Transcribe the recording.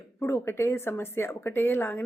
ఎప్పుడు ఒకటే సమస్య, ఒకటే లాగానే.